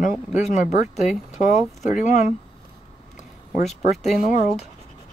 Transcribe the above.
Nope, there's my birthday, 12/31. Worst birthday in the world.